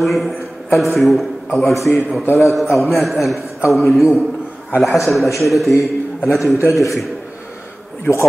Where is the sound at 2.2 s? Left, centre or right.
Left.